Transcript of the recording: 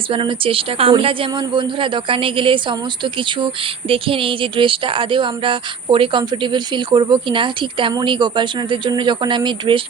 বানানোর চেষ্টা করি। আমরা যেমন বন্ধুরা দোকানে গেলে সমস্ত কিছু দেখে নেই যে ড্রেসটা আদৌ আমরা পরে কমফোর্টেবল ফিল করবো কি না, ঠিক তেমনই গোপাল সোনাদের জন্য যখন আমি ড্রেস।